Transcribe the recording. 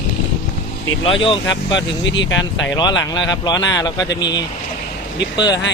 ติดล้อโยงครับ ก็ถึงวิธีการใส่ล้อหลังแล้วครับ ล้อหน้าเราก็จะมี ripper ให้